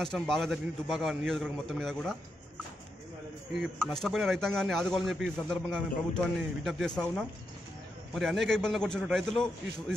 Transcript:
నష్టం బాగా జరిగింది దుబ్బాక నియోజకవర్గం మొత్తం మీద కూడా. ఈ నష్టపోయిన రైతాంగాన్ని ఆదుకోవాలని చెప్పి ఈ సందర్భంగా మేము ప్రభుత్వాన్ని విజ్ఞప్తి చేస్తూ ఉన్నాం. మరి అనేక ఇబ్బందులకు వచ్చినటువంటి రైతులు ఈ